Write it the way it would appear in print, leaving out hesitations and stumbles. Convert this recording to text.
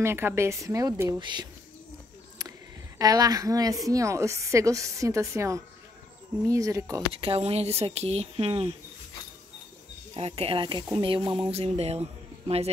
Minha cabeça, meu Deus. Ela arranha assim, ó. Eu sei que eu sinto assim, ó. Misericórdia, que a unha disso aqui. Ela quer comer o mamãozinho dela. Mas